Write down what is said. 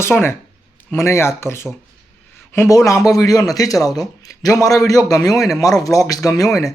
જશો ને મને યાદ કરશો. હું બહુ લાંબો વિડીયો નથી ચલાવતો. જો મારો વિડીયો ગમ્યો હોય ને, મારો વ્લોગ્સ ગમ્યો હોય ને.